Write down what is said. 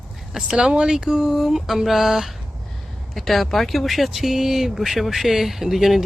আসসালামু আলাইকুম। আমরা একটা পার্কে বসে আছি, বসে বসে দুজনে।